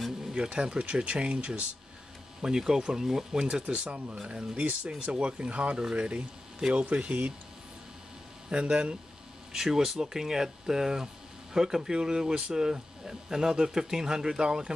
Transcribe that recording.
Your temperature changes when you go from winter to summer, and these things are working hard already. They overheat. And then she was looking at her computer was another $1,500.